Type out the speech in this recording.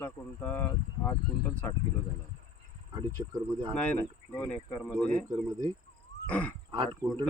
Guntha 8 quintal 60 kilo झाला होता. 2.5 एकरमध्ये 8 नाही, 2 एकर 2 मध्ये. एकरमध्ये 8 क्विंटल.